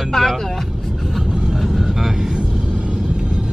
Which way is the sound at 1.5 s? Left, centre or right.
Centre.